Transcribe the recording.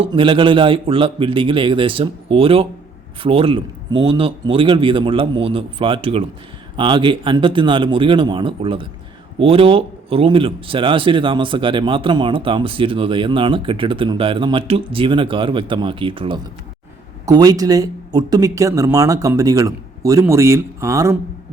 നിലകളിലായി ഉള്ള ബിൽഡിങ്ങിൽ ഏകദേശം ഓരോ ഫ്ലോറിലും 3 മുറികൾ വീതമുള്ള 3 ഫ്ലാറ്റുകളും ആകെ 54 മുറികളുമാണ് ഉള്ളത്. ഓരോ റൂമിലും ശരാശരി താമസക്കാരെ മാത്രമാണ് താമസിച്ചിരുന്നത് എന്നാണ് കെട്ടിടത്തിനുണ്ടായിരുന്ന മറ്റു ജീവനക്കാർ വ്യക്തമാക്കിയിട്ടുള്ളത്. കുവൈറ്റിലെ ഒട്ടുമിക്ക നിർമ്മാണ കമ്പനികളും ഒരു മുറിയിൽ 6